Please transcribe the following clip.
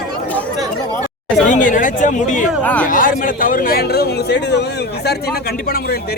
நீங்க நினைச்சா முடியும். யார் மேல தவறு நியாயன்றது உங்க சைடு விசாரிச்சீங்கன்னா கண்டிப்பான முறையில் தெரியும்.